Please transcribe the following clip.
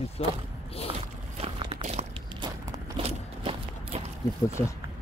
있어? 벌써.